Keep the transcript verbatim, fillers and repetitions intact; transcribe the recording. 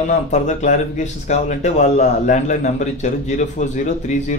Further clarifications కావాలంటే వాళ్ళ land line number ఇచ్చారు, zero four zero three zero.